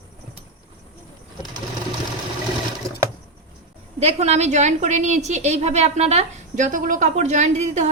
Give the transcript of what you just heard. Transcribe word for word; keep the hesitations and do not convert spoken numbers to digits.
দেখুন, আমি জয়েন্ট করে নিয়েছি। এইভাবে আপনারা যতগুলো কাপড় জয়েন্ট দিতে হবে।